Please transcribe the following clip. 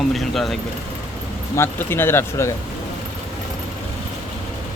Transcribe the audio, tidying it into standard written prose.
Combination করা থাকবে, মাত্র 3800 টাকায়।